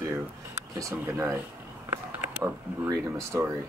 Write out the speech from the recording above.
To kiss him goodnight or read him a story.